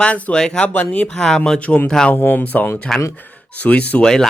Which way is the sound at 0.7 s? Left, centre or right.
Left.